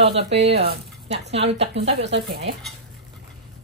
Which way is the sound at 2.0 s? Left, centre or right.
Right.